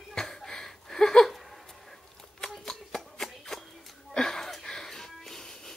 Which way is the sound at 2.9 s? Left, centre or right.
Centre.